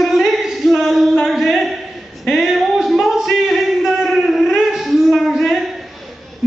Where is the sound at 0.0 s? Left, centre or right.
Centre.